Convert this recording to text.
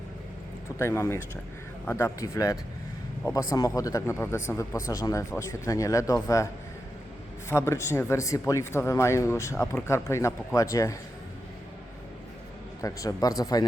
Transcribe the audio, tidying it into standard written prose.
Tutaj mamy jeszcze Adaptive LED. Oba samochody tak naprawdę są wyposażone w oświetlenie LEDowe. Fabrycznie wersje poliftowe mają już Apple CarPlay na pokładzie. Także bardzo fajne.